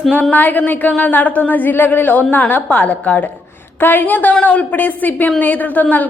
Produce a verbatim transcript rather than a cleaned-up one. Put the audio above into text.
നിർണായക നീക്കങ്ങൾ നടത്തുന്ന ജില്ലകളിൽ ഒന്നാണ് പാലക്കാട്. കഴിഞ്ഞ തവണ ഉൾപ്പെടെ C P M നേതൃത്വം നൽകുന്ന.